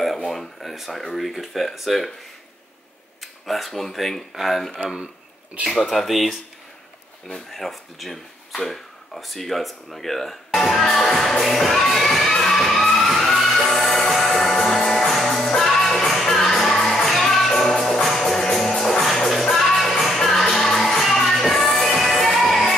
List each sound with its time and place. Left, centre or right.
0.3 s speech: centre
3.2 s a sound: centre
3.8 s speech: centre
7.5 s speech: centre
11.5 s music: centre